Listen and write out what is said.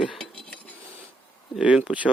І він почав.